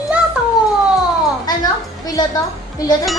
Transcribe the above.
Piloto! Ano? Piloto? Piloto.